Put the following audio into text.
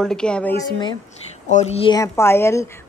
Gold के हैं भाई इसमें। और ये है पायल,